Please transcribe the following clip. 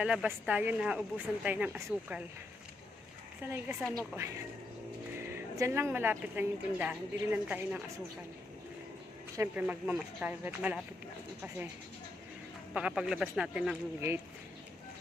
Lalabas tayo na ubusan tayo ng asukal. Sana yung kasama ko. Diyan lang, malapit lang yung tindahan. Bili lang tayo ng asukal. Siyempre magmamas tayo kahit malapit lang. Kasi baka paglabas natin ng gate.